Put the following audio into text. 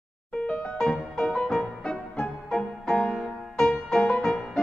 (no speech)